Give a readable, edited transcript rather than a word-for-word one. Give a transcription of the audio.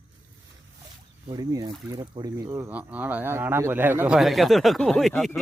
പൊടിമീനാണ്, തീരെ പൊടിമീൻ. കാണാൻ പോലെ വലക്കകത്തൂടെ പോയി.